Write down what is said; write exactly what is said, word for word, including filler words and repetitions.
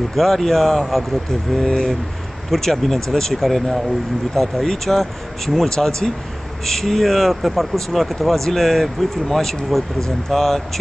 Bulgaria, Agro T V Turcia, bineînțeles, cei care ne-au invitat aici și mulți alții. Și pe parcursul la câteva zile voi filma și vă voi prezenta ce